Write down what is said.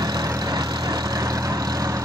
(no speech)